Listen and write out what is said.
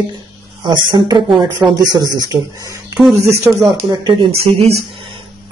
A center point from this resistor. Two resistors are connected in series.